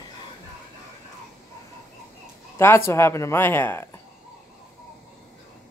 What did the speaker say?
That's what happened to my hat.